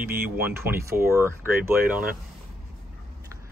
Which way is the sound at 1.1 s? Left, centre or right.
Centre.